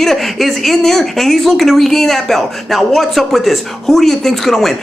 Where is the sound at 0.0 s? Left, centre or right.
Centre.